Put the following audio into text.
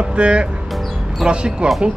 ってプラスチックは本